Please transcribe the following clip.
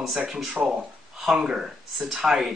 That control hunger, satiety.